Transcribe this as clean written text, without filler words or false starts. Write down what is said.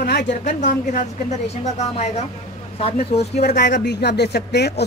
बना है जरकन काम के साथ, इसके अंदर रेशम का काम आएगा, साथ में सोस की वर्क आएगा बीच में, आप देख सकते हैं। और